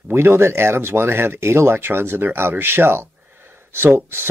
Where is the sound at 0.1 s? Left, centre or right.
Right.